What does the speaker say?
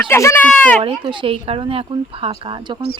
একটু পরে, তো সেই কারণে এখন ফাঁকা। যখন।